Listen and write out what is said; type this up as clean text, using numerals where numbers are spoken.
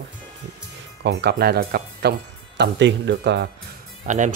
Còn cặp này là cặp trong tầm tiền được anh em.